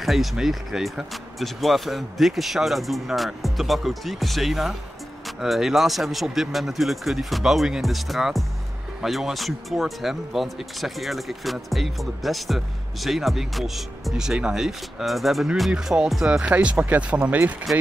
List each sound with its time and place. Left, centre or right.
0.0 s speech: centre